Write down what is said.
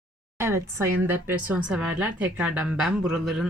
Evet sayın depresyon severler, tekrardan ben buraların